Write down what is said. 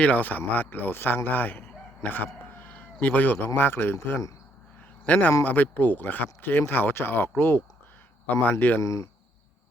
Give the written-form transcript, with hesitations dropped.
ที่เราสามารถเราสร้างได้นะครับ มีประโยชน์มากๆเลยเพื่อน แนะนำเอาไปปลูกนะครับชะเอมเถาจะออกลูก ประมาณเดือน